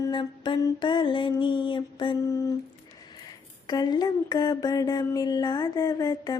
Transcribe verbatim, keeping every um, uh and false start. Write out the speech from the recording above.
அப்பன் பழனியப்பன். கள்ளம் கபடம் இல்லாதவர்.